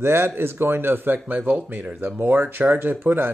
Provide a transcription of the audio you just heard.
That is going to affect my voltmeter. The more charge I put on